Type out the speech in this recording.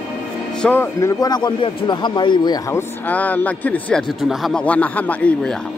So nilikuwa nakwambia tunahama hii warehouse, lakini si ati tunahama, wanahama hii warehouse.